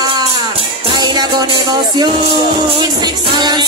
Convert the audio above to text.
Baila con emoción.